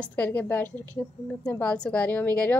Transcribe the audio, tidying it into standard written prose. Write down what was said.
मस्त करके बैठ रखी हूँ, मैं अपने बाल सुखा रही हूँ। मम्मी कह रही हूँ।